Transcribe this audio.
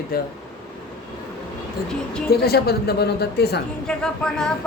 येतं. तर ते कशा पद्धतीनं बनवतात ते सांग. चिंचेचं पण.